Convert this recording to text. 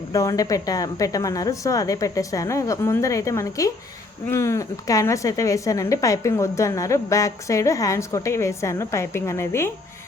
రౌండే పెట్టమన్నారు. సో అదే పెట్టేశాను. ముందరైతే మనకి క్యాన్వాస్ అయితే వేసానండి. పైపింగ్ వద్దు అన్నారు. Back side hands కొట్టి వేసాను పైపింగ్ అనేది.